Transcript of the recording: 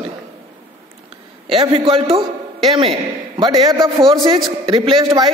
F equal to ma, but here the force is replaced by